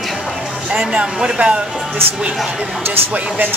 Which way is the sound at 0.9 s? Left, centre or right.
Centre.